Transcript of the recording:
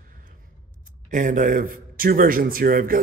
And I have two versions here. I've got